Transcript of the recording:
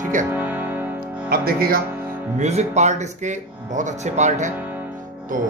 ठीक है, अब देखिएगा म्यूजिक पार्ट, इसके बहुत अच्छे पार्ट हैं। तो।